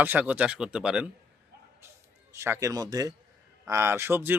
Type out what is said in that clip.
লাল শাকও চাষ করতে পারেন শাকের মধ্যে। আর সবজির।